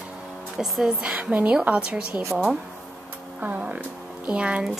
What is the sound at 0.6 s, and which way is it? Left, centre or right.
Speech, centre.